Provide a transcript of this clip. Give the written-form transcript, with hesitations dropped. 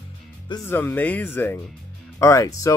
This is amazing. All right, so